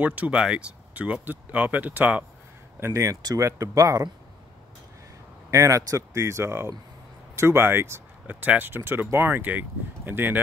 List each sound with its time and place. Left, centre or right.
0.0 s speech: right
0.4 s speech: centre
2.8 s speech: right
5.5 s speech: right
8.3 s speech: right